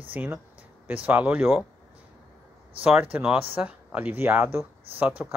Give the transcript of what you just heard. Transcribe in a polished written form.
Oficina, o pessoal olhou, sorte nossa, aliviado, só trocar.